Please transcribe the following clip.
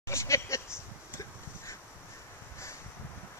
Cheers.